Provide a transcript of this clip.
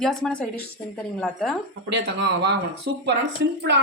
வித்தியாசமான side dish செஞ்சு தரீங்களா அத்தை? அப்படியே தங்கம், வா, உனக்கு சூப்பரான சிம்பிளான.